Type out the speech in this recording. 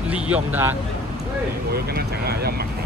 利用它。我又跟他讲了要买。